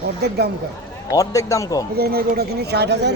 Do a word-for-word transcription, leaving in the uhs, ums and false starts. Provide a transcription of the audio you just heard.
অর্ধেক দাম কম। অর্ধেক দাম কম। এই জন্য গোটা কিনি ষাট হাজার।